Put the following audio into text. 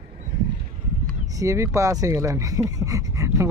ସିଏ ବି ପାସ୍ ହେଇଗଲାଣି।